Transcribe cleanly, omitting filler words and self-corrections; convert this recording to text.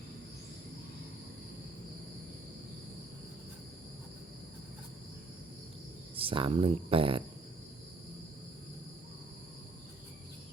318